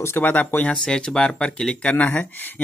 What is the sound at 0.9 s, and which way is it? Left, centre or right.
Speech, centre.